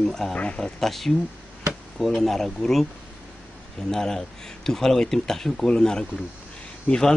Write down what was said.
Mifala tasiu, go long nara grup. Nara tufala wetem tasiu go long nara grup. Mifala